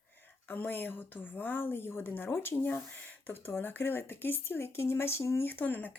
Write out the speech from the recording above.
А ми готували його день народження, тобто накрили такий стіл, який в Німеччині ніхто не накривав.